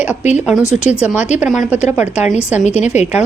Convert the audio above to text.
Appeal अनुसूचित जमाती प्रमाणपत्र पडताळणी समितीने फेटाळून.